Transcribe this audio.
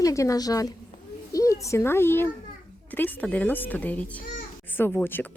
На жаль. І ціна її 399. Совочок.